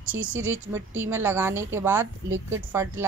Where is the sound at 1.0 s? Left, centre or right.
Centre.